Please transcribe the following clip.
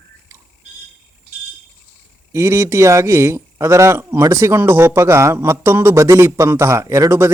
ಈ ರೀತಿಯಾಗಿ ಅದರ ಮಡಿಸಿಕೊಂಡು ಹೋಪಗ ಮತ್ತೊಂದು ಬದಿಲಿ ಇಪ್ಪಂತಹ ಎರಡು ಬದಿ.